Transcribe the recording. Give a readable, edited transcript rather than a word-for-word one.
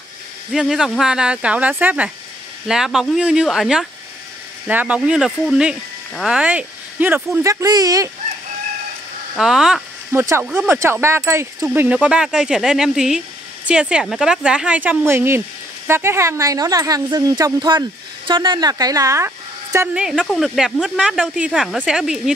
Riêng cái dòng hoa là cáo lá xếp này, lá bóng như nhựa nhá. Lá bóng như là phun ý. Đấy, như là phun vecli ý. Đó, một chậu cứ một chậu 3 cây, trung bình nó có 3 cây trở lên. Em Thúy chia sẻ với các bác giá 210.000. Và cái hàng này nó là hàng rừng trồng thuần, cho nên là cái lá chân ấy nó không được đẹp mướt mát đâu, thi thoảng nó sẽ bị như.